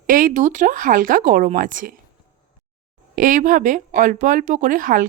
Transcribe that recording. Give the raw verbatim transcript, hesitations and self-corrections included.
এই দুধটা হালকা গরম আছে। এইভাবে অল্প অল্প করে হালকা।